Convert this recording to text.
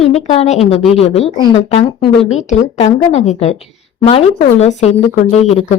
இன்னைக்கான இந்த வீடியோவில் உங்கள் வீட்டில் தங்க நகைகள் மழை போல சேர்ந்து கொண்டே இருக்க.